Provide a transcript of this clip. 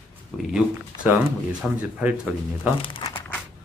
우리 6장 우리 38절입니다.